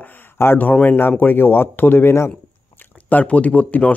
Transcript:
আর ধর্মের নাম করে কেউ অর্থ দেবে না, তার প্রতিপত্তি নষ্ট।